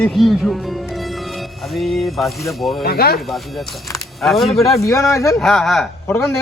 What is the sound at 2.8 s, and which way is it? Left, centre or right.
Speech, left.